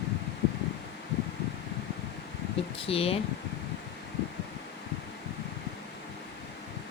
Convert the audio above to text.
2.